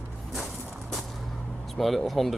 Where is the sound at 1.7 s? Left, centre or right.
Centre.